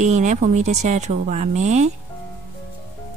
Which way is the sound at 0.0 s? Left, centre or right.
Right.